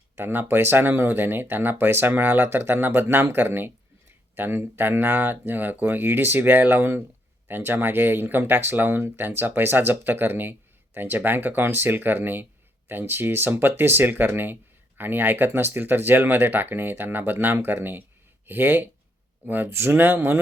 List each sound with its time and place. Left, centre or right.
0.2 s speech: right